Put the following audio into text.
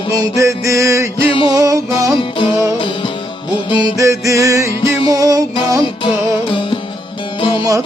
Buldum dediğim o ganta, buldum dediğim o ganta, bulamadım.